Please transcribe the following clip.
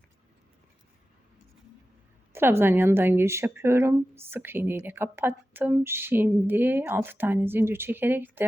Trabzan yanından giriş yapıyorum. Sık iğne ile kapattım. Şimdi 6 tane zincir çekerek